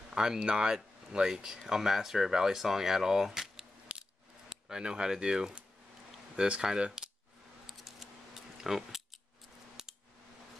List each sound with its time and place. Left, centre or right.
0.1 s speech: centre
4.5 s speech: centre
7.6 s scissors: centre
8.6 s a sound: centre
9.8 s scissors: centre